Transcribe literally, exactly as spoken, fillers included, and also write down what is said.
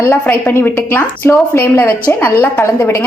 நல்லா ஃப்ரை பண்ணி விட்டுக்கலாம். ஸ்லோ ஃப்ளேம்ல வச்சு நல்லா கலந்து விடுங்க.